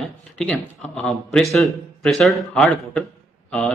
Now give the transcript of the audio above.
ठीक है, pressured hard water.